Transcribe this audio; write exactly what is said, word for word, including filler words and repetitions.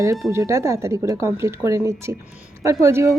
পুজোটা তাড়াতাড়ি করে কমপ্লিট করে নিচ্ছি। আর ফৌজিবাবু।